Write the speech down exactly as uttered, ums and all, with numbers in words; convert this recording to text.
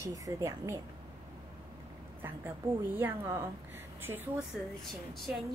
其实两面长得不一样哦。取出时，请先。